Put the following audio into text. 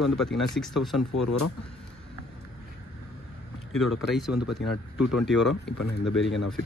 வந்து பார்த்தீங்கன்னா 6004 வரும். இதோட ப்ரைஸ் வந்து பார்த்தீங்கன்னா 220 வரும். இப்போ நான் இந்த பேரிங்கை நான் ஃபிட்.